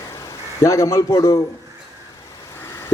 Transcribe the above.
ಯಾಗ ಮಲ್ಪೋಡು.